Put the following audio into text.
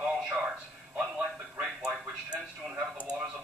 All sharks, unlike the great white, which tends to inhabit the waters of